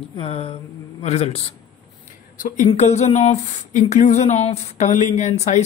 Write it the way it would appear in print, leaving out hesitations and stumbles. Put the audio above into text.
results. So inclusion of tunneling and size